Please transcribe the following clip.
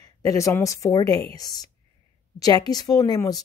That is almost 4 days. Jackie's full name was